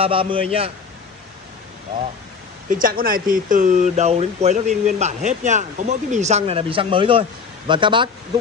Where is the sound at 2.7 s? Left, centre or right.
Right.